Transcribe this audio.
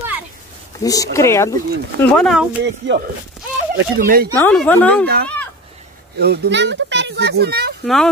Ixi, credo. Não vou não. Do meio aqui, ó. Aqui do meio. Não, não vou não. Eu do meio. Não é muito perigoso, não. Não.